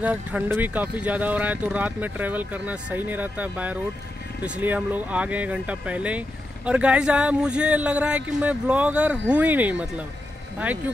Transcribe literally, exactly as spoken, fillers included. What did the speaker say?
इधर ठंड भी काफ़ी ज़्यादा हो रहा है, तो रात में ट्रैवल करना सही नहीं रहता है बाय रोड, तो इसलिए हम लोग आ गए एक घंटा पहले ही। और गाइस आया मुझे लग रहा है कि मैं ब्लॉगर हूँ ही नहीं, मतलब भाई क्यों।